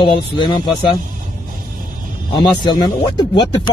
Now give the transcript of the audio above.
Süleyman Pasa, Amasyalı Mehmet. What the fuck?